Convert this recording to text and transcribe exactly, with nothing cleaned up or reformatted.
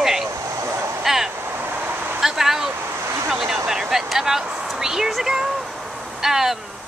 Okay. Um, about, you probably know it better, but about three years ago, um,